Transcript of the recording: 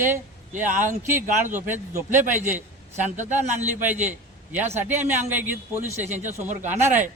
ते आणखी गाढ झोपेत झोपले पाहिजे, शांतता नांदली पाहिजे, यासाठी आम्ही अंगाई गीत पोलीस स्टेशनच्या समोर गाणार आहे.